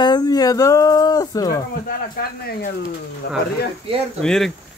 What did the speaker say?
Es miedoso. Mira cómo está la carne en la parrilla. Miren.